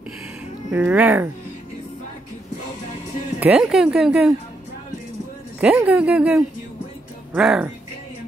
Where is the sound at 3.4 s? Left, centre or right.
Centre.